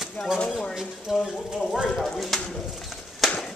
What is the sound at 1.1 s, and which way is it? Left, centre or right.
Speech, centre.